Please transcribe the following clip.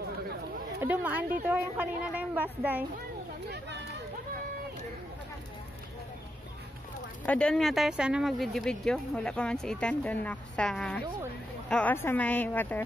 Dumaan dito yung kanina na yung bus, day. O, doon nga tayo sana mag-video-video. Wala pa man si Ethan. Doon ako sa... Oo, sa may water.